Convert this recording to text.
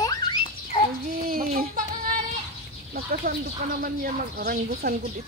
Sige. Nakasando pa naman yan. Magranggusan gud.